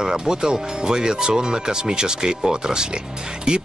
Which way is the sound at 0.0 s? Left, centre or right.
Right.